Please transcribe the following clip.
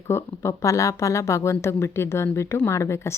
ಫಲ ಫಲ ಭಗವಂತಂಗೆ ಬಿಟ್ಟಿದ್ದು ಅಂದ್ಬಿಟ್ಟು ಮಾಡಬೇಕಷ್ಟೆ.